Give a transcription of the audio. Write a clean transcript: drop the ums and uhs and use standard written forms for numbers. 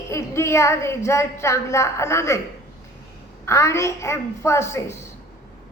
India result चांगला आला नाही आणि एम्फसिस.